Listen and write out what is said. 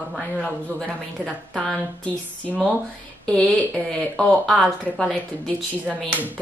Ormai non la uso veramente da tantissimo e ho altre palette decisamente.